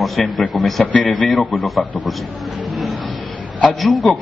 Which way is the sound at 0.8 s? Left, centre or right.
Left.